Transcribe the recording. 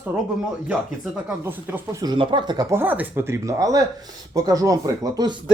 Робимо як? І це така досить розповсюджена практика. Погратись потрібно, але покажу вам приклад. Ось.